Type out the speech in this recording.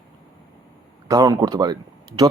ধারণ করতে পারেন।